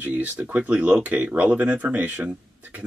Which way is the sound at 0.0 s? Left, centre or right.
Right.